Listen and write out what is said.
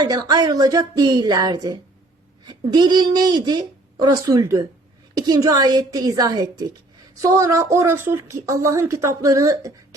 Ayrılacak değillerdi. Delil neydi? Rasuldü. İkinci ayette izah ettik. Sonra o Resul Allah'ın kitaplarını